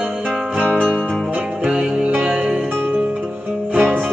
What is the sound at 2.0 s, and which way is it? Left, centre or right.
Music, right.